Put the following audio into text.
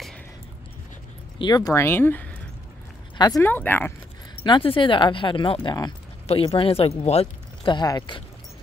Your brain has a meltdown. Not to say that I've had a meltdown, but your brain is like, what the heck?